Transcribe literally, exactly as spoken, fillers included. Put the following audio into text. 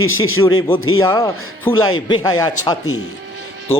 শিশুরে বধিয়া ফুলায় বেহায়া ছাতি।